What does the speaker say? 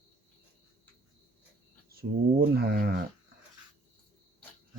05